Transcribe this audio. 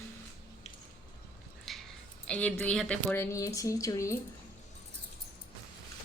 এই যে দুই হাতে পরে নিয়েছি চুড়ি।